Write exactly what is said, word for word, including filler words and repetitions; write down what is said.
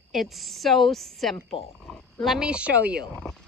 It's so simple. Let me show you.